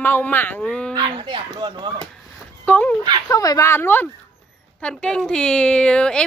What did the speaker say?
Màu mảng đẹp luôn đúng không? Cũng không phải bàn luôn. Thần kinh thì em.